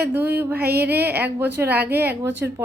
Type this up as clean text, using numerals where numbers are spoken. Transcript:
দুই ভাইয়েরে এক বছর আগে এক বছর।